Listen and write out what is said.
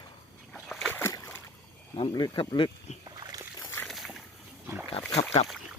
น้ำลึกครับลึก กลับครับกลับ